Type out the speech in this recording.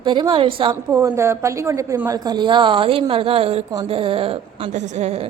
பெருமாள் இப்போது இந்த பள்ளிக்கொண்ட பெருமாள் இருக்கா இல்லையா, அதே மாதிரி தான் இருக்கும் அந்த அந்த.